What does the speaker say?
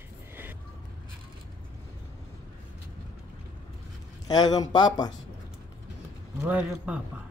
Esas son papas. Huele papa.